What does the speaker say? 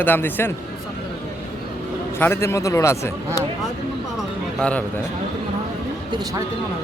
দাম দিচ্ছেন? 3.5 মতো লোড আছে। হ্যাঁ। পার হবে, তাই না? 3.5 মণ হবে।